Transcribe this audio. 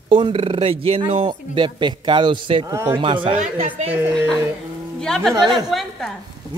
Un relleno de pescado seco con masa. Ver, Ya perdió la cuenta.